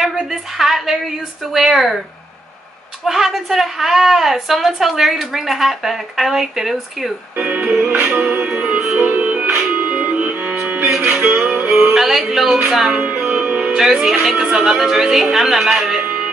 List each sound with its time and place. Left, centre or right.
0.0 s a sound: centre
1.5 s speech: centre
3.1 s a woman's voice: centre
7.3 s music: right
12.6 s a woman's voice: centre
12.9 s music: right
14.0 s speech: centre